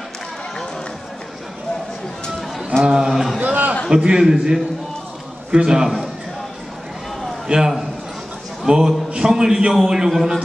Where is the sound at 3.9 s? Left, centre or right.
Centre.